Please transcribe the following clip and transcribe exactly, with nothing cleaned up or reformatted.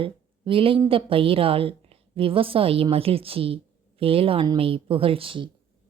விளைந்த பயிரால் விவசாயி மகிழ்ச்சி, வேளாண்மை புகழ்ச்சி.